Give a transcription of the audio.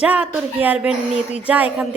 যা তোর hair band নিয়ে তুই যা এখান থেকে।